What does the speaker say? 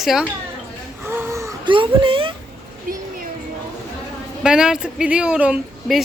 Ya. Rüya, bu ne? Bilmiyorum. Ben artık biliyorum.